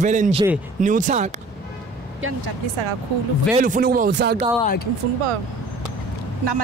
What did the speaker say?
Vele nje niwuthaqa. Kuyangijabulisa kakhulu. Vele ufuna ukuba uthaqa wakhe. Ngifuna ukuba.